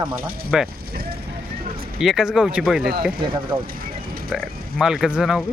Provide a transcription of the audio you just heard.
आम्हाला. बर, एकाच गावची बैल आहेत काय? एकाच गावची. बर, मालकाचं नाव काय?